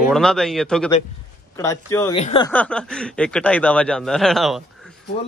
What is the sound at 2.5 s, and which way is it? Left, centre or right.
Speech, centre.